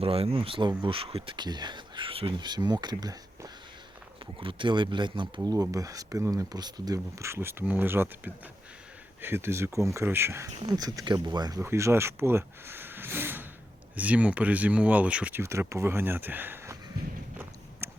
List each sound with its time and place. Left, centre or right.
0.3 s speech: right
4.4 s speech: right
5.5 s speech: right
7.2 s speech: right
7.6 s speech: right
10.7 s speech: right
11.6 s speech: right; by 15.4 s centre
15.4 s speech: right
17.8 s a sound: right